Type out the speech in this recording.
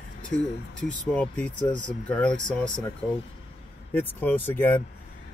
Two small pizzas, some garlic sauce, and a Coke. It's close again.